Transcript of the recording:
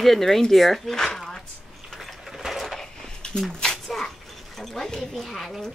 Did the reindeer. Sweetheart. Jack, I wonder if you had him.